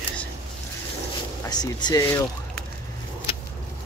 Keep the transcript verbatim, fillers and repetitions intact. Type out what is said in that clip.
I see a tail.